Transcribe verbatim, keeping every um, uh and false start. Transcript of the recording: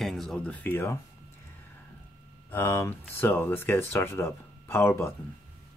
Of the Fiio. Um, so let's get it started up. Power button.